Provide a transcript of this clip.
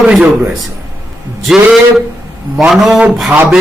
অভিযোগ রয়েছে। যে মনোভাবে।